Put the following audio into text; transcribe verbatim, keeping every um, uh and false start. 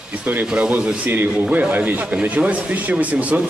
История паровозов серии УВ «Овечка» началась в тысяча восемьсот.